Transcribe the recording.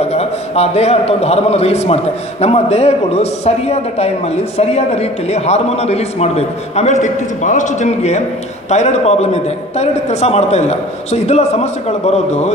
ಆ ದೇಹ ಅಂತ ಒಂದು ಹಾರ್ಮೋನ್ ರಿಲೀಸ್ ಮಾಡುತ್ತೆ. ನಮ್ಮ ದೇಹಗಳು ಸರಿಯಾದ ಟೈಮಲ್ಲಿ ಸರಿಯಾದ ರೀತಿಯಲ್ಲಿ ಹಾರ್ಮೋನ್ ರಿಲೀಸ್ ಮಾಡಬೇಕು. ಆಮೇಲೆ ಇತ್ತೀಚೆಗೆ ಭಾಳಷ್ಟು ಜನರಿಗೆ ಥೈರಾಯ್ಡ್ ಪ್ರಾಬ್ಲಮ್ ಇದೆ, ಥೈರಾಯ್ಡ್ ಕೆಲಸ ಮಾಡ್ತಾ ಇಲ್ಲ. ಸೊ ಇದೆಲ್ಲ ಸಮಸ್ಯೆಗಳು ಬರೋದು.